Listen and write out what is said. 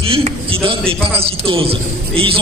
Qui donnent des parasitoses. Et ils ont